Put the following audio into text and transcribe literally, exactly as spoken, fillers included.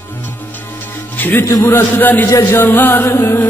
Çürüttü burası da nice canları.